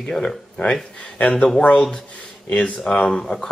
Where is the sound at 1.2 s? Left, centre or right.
Left.